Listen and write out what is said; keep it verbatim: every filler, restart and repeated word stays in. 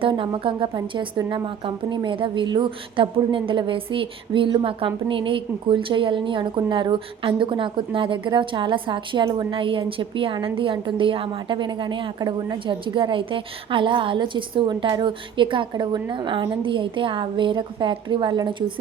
నమ్మకంగా పనిచేస్తున్న మా కంపెనీ మీద వీళ్ళు తప్పుడు నిందలు వేసి వీళ్ళు మా కంపెనీని కూల్చేయాలని అనుకున్నారు. అందుకు నాకు నా దగ్గర చాలా సాక్ష్యాలు ఉన్నాయి అని చెప్పి ఆనంది అంటుంది. ఆ మాట వినగానే అక్కడ ఉన్న జడ్జి గారు అయితే అలా ఆలోచిస్తూ ఉంటారు. ఇక అక్కడ ఉన్న ఆనంది అయితే ఆ వేరొక ఫ్యాక్టరీ వాళ్ళను చూసి.